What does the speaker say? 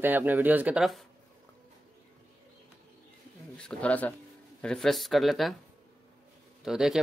हैं अपने वीडियोज़ की तरफ, इसको थोड़ा सा रिफ्रेश कर लेते हैं। तो देखिए।